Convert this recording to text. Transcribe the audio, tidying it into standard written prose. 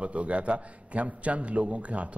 हो गया था कि हम चंद लोगों के हाथों।